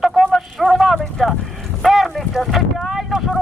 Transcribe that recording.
Протокола шурувалися, терлися, спеціально.